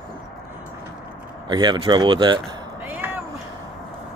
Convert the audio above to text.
Are you having trouble with that? I am.